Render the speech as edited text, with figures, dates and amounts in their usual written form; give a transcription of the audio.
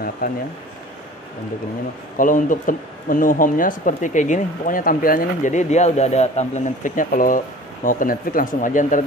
Ya untuk ininya. Kalau untuk menu home-nya seperti kayak gini, pokoknya tampilannya nih. Jadi dia udah ada tampilan Netflix-nya. Kalau mau ke Netflix langsung aja ntar.